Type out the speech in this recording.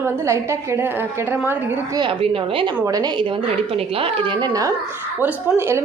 வந்து லைட்டாக கெடுற மாதிரி இருக்குது அப்படின்னாலே நம்ம உடனே இதை வந்து ரெடி பண்ணிக்கலாம். இது என்னென்னா, ஒரு ஸ்பூன்.